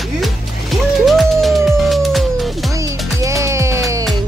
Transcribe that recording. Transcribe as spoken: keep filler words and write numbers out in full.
Y... ¡Uh! Muy bien.